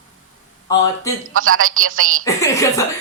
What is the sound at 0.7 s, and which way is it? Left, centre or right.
Speech, centre.